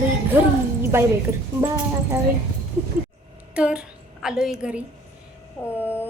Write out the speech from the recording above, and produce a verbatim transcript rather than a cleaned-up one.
घरी. Bye bye कर, bye. तर आलोय घरी. अं,